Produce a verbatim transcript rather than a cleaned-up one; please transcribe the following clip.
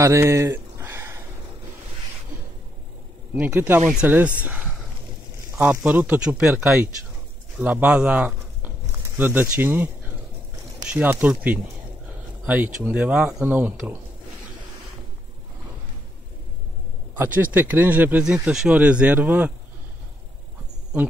Care, din câte am înțeles, a apărut o ciupercă aici, la baza rădăcinii și a tulpinii, aici, undeva înăuntru. Aceste crengi reprezintă și o rezervă în